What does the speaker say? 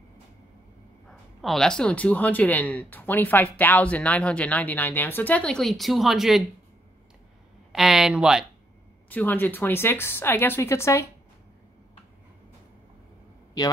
Oh, that's doing 225,999 damage. So technically 200 and what? 226, I guess we could say.